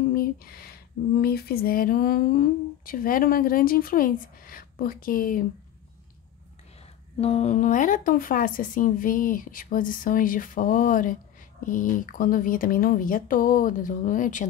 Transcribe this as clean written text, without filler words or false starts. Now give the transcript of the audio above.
Me fizeram, tiveram uma grande influência, porque não era tão fácil assim ver exposições de fora, e quando via também não via todas, eu tinha.